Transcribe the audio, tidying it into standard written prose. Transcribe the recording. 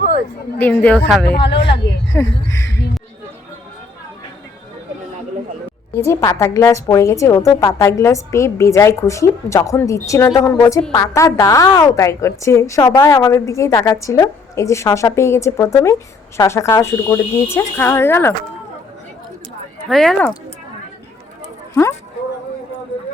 ডিম দিয়েও খাবে। ভালো লাগে। এই যে পাতা গ্লাস পড়ে গেছে, ও তো পাতা গ্লাস পেয়ে বেজায় খুশি। যখন দিচ্ছিল না তখন বলছে পাতা দাও, তাই করছে। সবাই আমাদের দিকেই তাকাচ্ছিল। এই যে শশা পেয়ে গেছে প্রথমে, শশা খাওয়া শুরু করে দিয়েছে। খাওয়া হয়ে গেল, হয়ে গেল। হুম।